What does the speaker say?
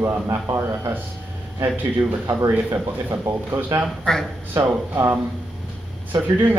MapR FS to do recovery if a bolt goes down. Right. So if you're doing